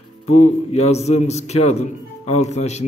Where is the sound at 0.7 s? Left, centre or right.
Left.